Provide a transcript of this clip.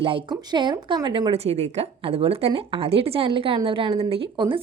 ലൈക്കും ഷെയറും കമൻറ്റും കൂടെ ചെയ്തേക്കുക. അതുപോലെ തന്നെ ആദ്യമായിട്ട് ചാനൽ കാണുന്നവരാണെന്നുണ്ടെങ്കിൽ ഒന്ന്